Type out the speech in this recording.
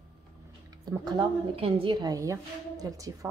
المقله اللي كنديرها هي ديال تيفال.